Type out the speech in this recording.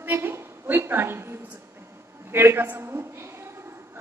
हैं, कोई प्राणी भी हो सकते हैं। भेड़ का समूह।